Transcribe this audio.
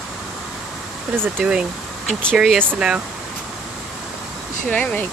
What is it doing? I'm curious now. Should I make